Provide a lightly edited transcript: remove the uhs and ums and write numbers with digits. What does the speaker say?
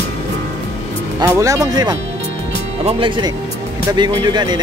Ah, boleh abang sini, Bang. Abang boleh ke sini. Kita bingung juga nih.